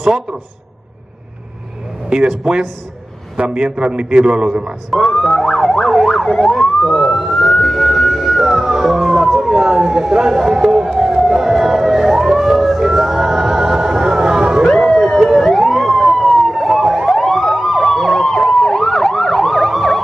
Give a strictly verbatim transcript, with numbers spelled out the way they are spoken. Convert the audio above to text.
Nosotros y después también transmitirlo a los demás. Sale en este momento con las unidades de tránsito, de protección civil, de rescate y emergencia.